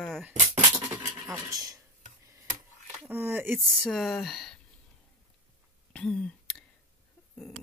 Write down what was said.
Ouch. It's